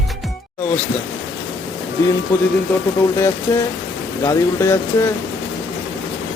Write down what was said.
অবস্থা দিন প্রতিদিন তো টোটো উল্টে যাচ্ছে, গাড়ি উল্টে যাচ্ছে।